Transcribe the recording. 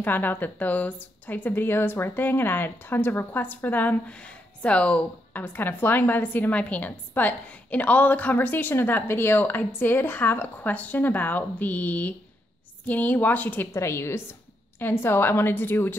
Found out that those types of videos were a thing and I had tons of requests for them. So I was kind of flying by the seat of my pants. But in all the conversation of that video, I did have a question about the skinny washi tape that I use. And so I wanted to do